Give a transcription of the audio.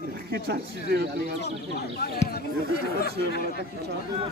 Taki czas się dzieje w tym meczu. Ja też nie patrzyłem, ale taki czas.